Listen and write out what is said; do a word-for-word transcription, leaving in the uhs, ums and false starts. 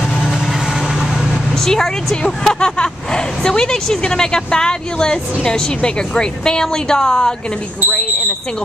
She heard it too. So we think she's gonna make a fabulous, you know, she'd make a great family dog, gonna be great in a single